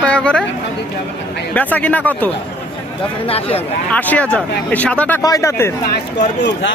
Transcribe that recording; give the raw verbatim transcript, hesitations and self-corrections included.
টাকা করে। বেচা কিনা কত? আশি হাজার। এই সাদাটা কয় দাঁতের?